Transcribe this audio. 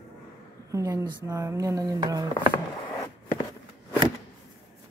Я не знаю, мне она не нравится.